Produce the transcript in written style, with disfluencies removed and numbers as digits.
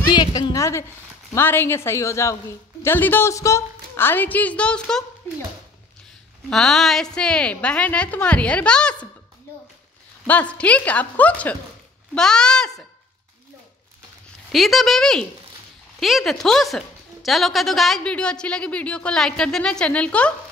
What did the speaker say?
ये कंघा दे मारेंगे, सही हो जाओगी। जल्दी दो उसको, आधी चीज दो उसको। हाँ ऐसे बहन है तुम्हारी। अरे बस बस ठीक है, अब कुछ बस ठीक है बेबी, ठीक है ठूस। चलो कह दो गाइस वीडियो अच्छी लगी, वीडियो को लाइक कर देना, चैनल को।